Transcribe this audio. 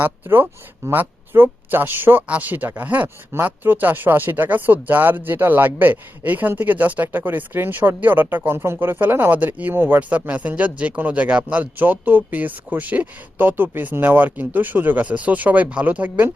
মাত্র মাত্র 480 টাকা। হ্যাঁ, মাত্র 480 টাকা। সো যার যেটা লাগবে এইখান থেকে জাস্ট একটা করে স্ক্রিনশট দিয়ে অর্ডারটা কনফার্ম করে ফেলেন। আমাদের ইমো, হোয়াটসঅ্যাপ, মেসেঞ্জার যে কোনো জায়গায় আপনার যত পিস খুশি তত পিস নেওয়ার কিন্তু সুযোগ আছে। সো সবাই ভালো থাকবেন।